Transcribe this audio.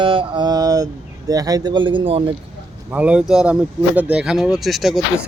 দেখাইতে পারলে কিন্তু অনেক ভালো হতো। আর আমি পুরোটা দেখানোরও চেষ্টা করতেছি।